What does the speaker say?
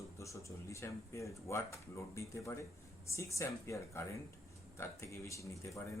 1440 ampere watt load নিতে পারে, 6 ampere current, তার থেকে বেশি নিতে পারে।